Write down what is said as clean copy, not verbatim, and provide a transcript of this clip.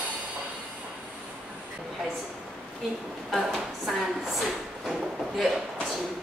开始，1、2、3、4、5、6、7。